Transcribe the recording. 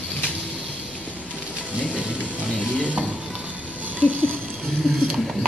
નહીં, પાણી અડી જાય.